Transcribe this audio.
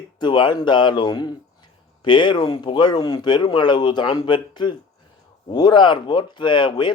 வாழ்ந்தாலும் பேரும் புகழும் பெருமளவு தான் பெற்று ஊரார் போற்ற உயர்.